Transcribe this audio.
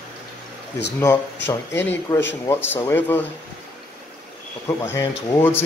He's not showing any aggression whatsoever. I put my hand towards